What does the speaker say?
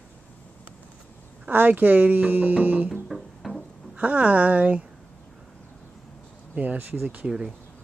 Hi, Katie. Hi. Yeah, she's a cutie.